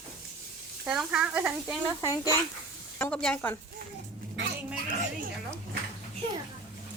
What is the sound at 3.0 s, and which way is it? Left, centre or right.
Speech, centre.